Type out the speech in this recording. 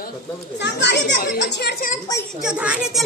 संगवारी देखो तो छेरछेरा जो धान हे।